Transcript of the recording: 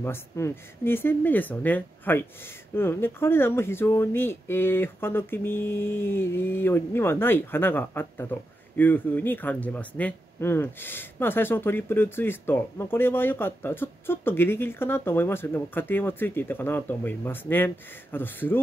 ます。うん。2戦目ですよね。はい。うん。で、彼らも非常に、他の組にはない花があったというふうに感じますね。うん。まあ、最初のトリプルツイスト。まあ、これは良かった。ちょっとギリギリかなと思いましたけど、でも加点はついていたかなと思いますね。あと、スロ